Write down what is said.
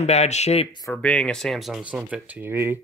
Bad shape for being a Samsung SlimFit TV.